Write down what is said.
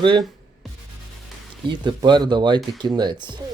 І тепер давайте кінець.